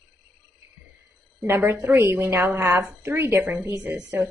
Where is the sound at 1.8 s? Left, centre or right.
Right.